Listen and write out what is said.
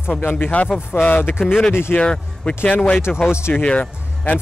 On behalf of the community here, we can't wait to host you here. And